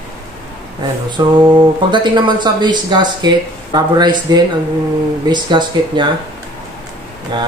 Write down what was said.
Ayan, so pagdating naman sa base gasket, rubberized din ang base gasket niya. Ayan.